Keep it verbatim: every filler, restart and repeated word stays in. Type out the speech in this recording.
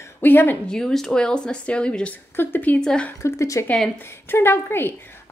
We haven't used oils necessarily. We just cooked the pizza, cooked the chicken. It turned out great.